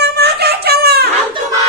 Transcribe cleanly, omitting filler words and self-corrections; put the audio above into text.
आगे चलो। हम।